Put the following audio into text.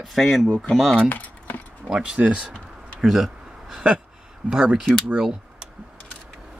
Fan will come on. Watch this. Here's a barbecue grill.